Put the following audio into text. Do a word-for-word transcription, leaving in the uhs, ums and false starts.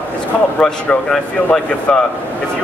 It's called Brushstroke, and I feel like if, uh, if you